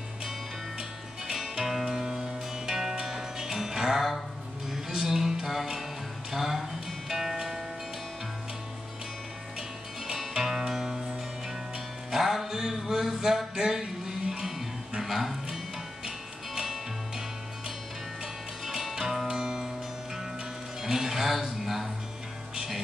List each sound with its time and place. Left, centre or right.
0.7 s music: right
10.3 s music: centre
13.6 s mantra: centre
15.0 s music: centre
19.2 s music: centre
20.8 s music: centre